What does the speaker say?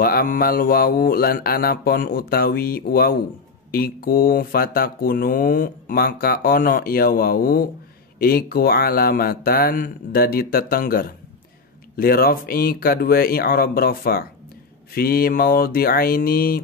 Wa ammal wawu lan anapon utawi wawu iku fatakunu maka ono ya wawu iku alamatan dadi tetengger li raf'i kadue i'rab rafa fi maudhi'aini.